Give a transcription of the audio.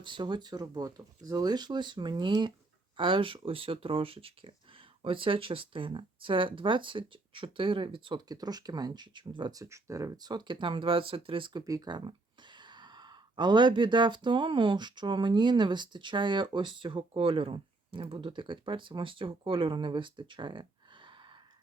Всього цю роботу. Залишилось мені аж ось трошечки. Оця частина. Це 24%, трошки менше, ніж 24%, там 23 з копійками. Але біда в тому, що мені не вистачає ось цього кольору. Не буду тикати пальцем, ось цього кольору не вистачає.